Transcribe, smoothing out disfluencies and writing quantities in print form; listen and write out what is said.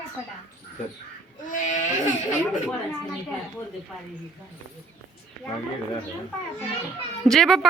जय बाप्पा.